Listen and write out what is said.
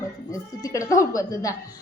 नाहीस, तू तिकडे जाऊन बस जा.